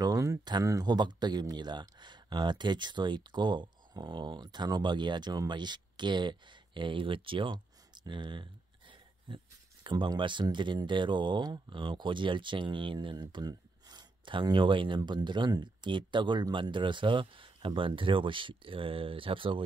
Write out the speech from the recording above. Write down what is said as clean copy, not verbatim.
단호박떡입니다. 대추도 있고 단호박이 아주 맛있게 익었지요. 금방 말씀드린 대로 고지혈증이 있는 분, 당뇨가 있는 분들은 이 떡을 만들어서 한번 잡숴보시기.